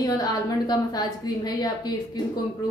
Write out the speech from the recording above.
और आलमंड का massage cream है, ये आपकी स्किन को इम्प्रूव।